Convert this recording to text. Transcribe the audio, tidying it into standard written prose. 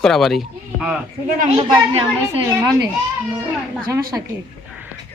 করা বাড়ি। আমরা বাইক নিয়ে আমরা মামি, সমস্যা কি?